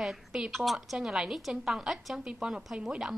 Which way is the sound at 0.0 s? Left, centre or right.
Centre.